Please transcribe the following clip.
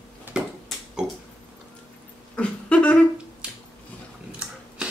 Oh.